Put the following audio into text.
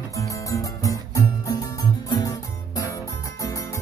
(no speech)